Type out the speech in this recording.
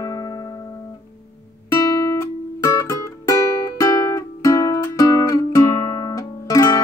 (no speech)